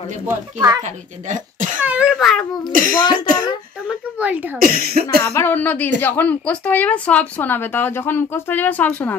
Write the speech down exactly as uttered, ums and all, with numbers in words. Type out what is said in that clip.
বল কি লেখা রয়েছে দেখ। পারবো। বল তাহলে। তোমাকে বলতে হবে। না, আবার অন্য দিন যখন মুখস্থ হয়ে যাবে সব শোনাবে, তাও যখন মুখস্থ হয়ে যাবে সব শোনাবে।